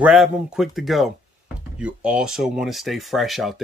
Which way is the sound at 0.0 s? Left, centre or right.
Centre.